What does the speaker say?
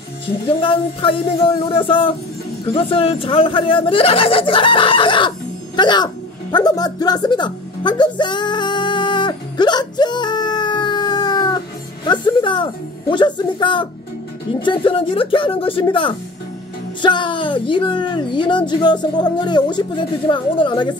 진정한 타이밍을 노려서 그것을 잘 하려면 가자! 방금 막 들어왔습니다. 황금색! 그렇지! 맞습니다. 보셨습니까? 인챈트는 이렇게 하는 것입니다. 자, 2는 지금 성공 확률이 50%지만 오늘 안 하겠습니다.